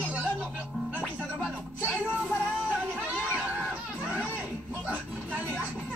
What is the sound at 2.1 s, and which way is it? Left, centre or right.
Child singing, centre.